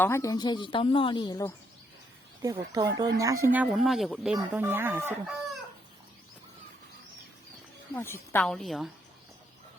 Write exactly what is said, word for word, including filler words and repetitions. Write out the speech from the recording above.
Hai chuyện chơi chỉ tao no đi luôn. Tiêu của thùng tôi nhá xin nhá bốn no giờ của đêm tôi nhá à sao nó chỉ tao đi à.